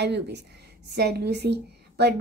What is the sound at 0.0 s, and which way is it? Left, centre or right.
A woman's voice, right.